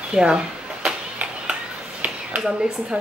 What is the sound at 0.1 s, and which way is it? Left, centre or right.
Speech, centre.